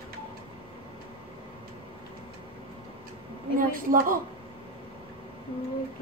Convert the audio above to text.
Next level.